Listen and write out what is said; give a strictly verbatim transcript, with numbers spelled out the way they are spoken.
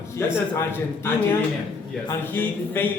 He's That- that's Argentinian, Argentinian, yes. And he failed.